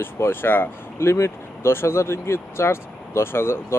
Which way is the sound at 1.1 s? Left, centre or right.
Left.